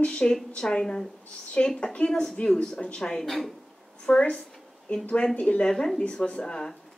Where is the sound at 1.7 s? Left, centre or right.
Left.